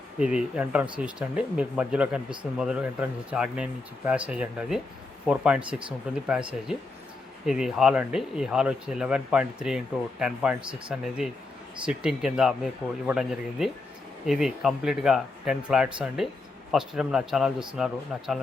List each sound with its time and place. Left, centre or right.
0.2 s speech: centre
7.4 s speech: centre